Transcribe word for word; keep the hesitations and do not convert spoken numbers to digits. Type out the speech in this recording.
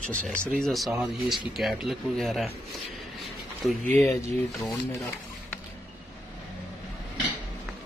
Accessories है साथ, ये इसकी कैटलॉग वगैरह है। तो ये है जी ड्रोन मेरा।